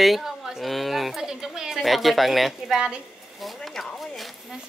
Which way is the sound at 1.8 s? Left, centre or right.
Centre.